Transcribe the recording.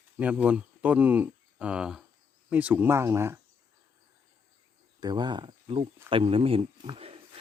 เนี่ยทุกคนต้น ไม่สูงมากนะ แต่ว่าลูกเต็มเลยไม่เห็น